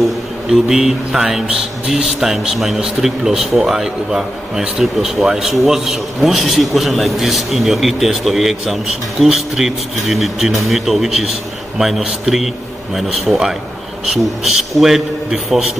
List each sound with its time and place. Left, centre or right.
0.5 s speech: centre